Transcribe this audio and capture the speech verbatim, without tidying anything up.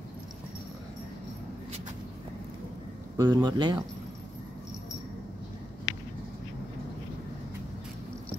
ปืนหมดแล้ว